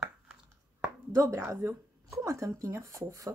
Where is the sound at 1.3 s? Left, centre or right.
Right.